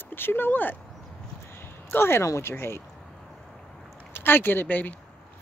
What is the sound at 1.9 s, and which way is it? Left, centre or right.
Speech, left.